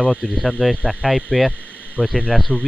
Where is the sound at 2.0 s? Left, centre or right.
Right.